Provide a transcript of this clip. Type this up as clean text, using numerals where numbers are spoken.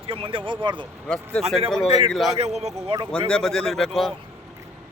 ಮುಂದೆ ಹೋಗ್ಬಾರ್ದು. ಅಂದ್ರೆ ರಸ್ತೆ ಸೆಂಟ್ರಲ್ ಹೋಗಂಗಿಲ್ಲ. ಒಂದೇ ಇಟ್ಟುವಾಗೆ ಹೋಗ್ಬೇಕು, ಓಡೋಕೆ. ಒಂದೇ ಬದಿಯಲ್ಲಿ ಇರ್ಬೇಕು.